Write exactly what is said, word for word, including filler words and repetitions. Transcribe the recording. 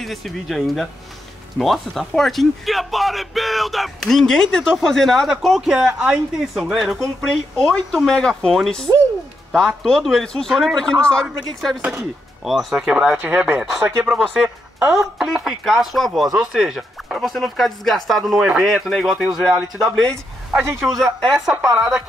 Esse vídeo ainda. Nossa, tá forte, hein? Que bodybuilder! Ninguém tentou fazer nada. Qual que é a intenção, galera? Eu comprei oito megafones, uh! Tá? Todos eles funcionam. E pra quem não sabe, pra que que serve isso aqui? Ó, se eu quebrar eu te arrebento. Isso aqui é pra você amplificar a sua voz, ou seja, pra você não ficar desgastado num evento, né? Igual tem os reality da Blaze, a gente usa essa parada aqui.